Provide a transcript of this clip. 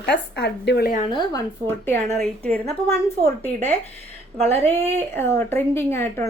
അടിപൊളിയാണ്. 140 ആണ് റേറ്റ് വരുന്നത്. അപ്പോൾ 140യുടെ വളരെ ട്രെൻഡിങ് ആയിട്ടുള്ള.